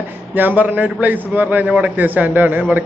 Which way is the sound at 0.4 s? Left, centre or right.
Right.